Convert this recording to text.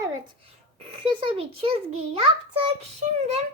Evet. Kısa bir çizgi yaptık. Şimdi.